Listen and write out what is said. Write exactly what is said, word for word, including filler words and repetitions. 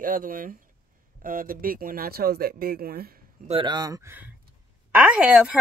The other one, uh, the big one. I chose that big one. But um, I have her.